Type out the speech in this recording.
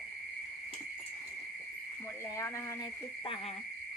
หมดแล้วนะคะในพริบตา